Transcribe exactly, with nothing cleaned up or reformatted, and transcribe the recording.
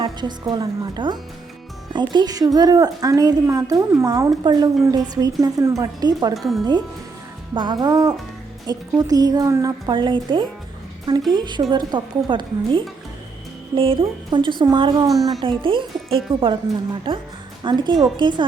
Add చేసుకోవాలన్నమాట. అయితే sugar అనేది మాత్రం మామిడి పళ్ళు ఉండే స్వీట్నెస్ని బట్టి పడుతుంది. బాగా ఎక్కువ తీయగా ఉన్న పళ్ళు అయితే మనకి షుగర్ తక్కువ పడుతుంది, లేదు కొంచెం సుమారుగా ఉన్నట్టయితే ఎక్కువ పడుతుంది అన్నమాట. అందుకే ఒకేసారి.